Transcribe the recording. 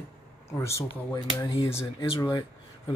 or a so-called white man. He is an Israelite.